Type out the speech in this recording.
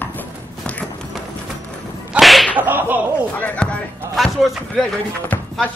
Oh, I got it. Hot shorts for today, baby. Hot.